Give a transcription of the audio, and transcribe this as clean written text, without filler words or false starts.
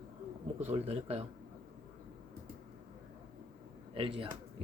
묶어서 올려드릴까요? LG화학.